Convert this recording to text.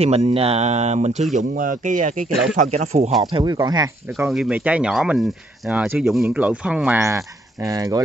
Thì mình sử dụng cái loại phân cho nó phù hợp theo quý con ha. Để con ghi mẹ trái nhỏ mình sử dụng những cái loại phân mà gọi.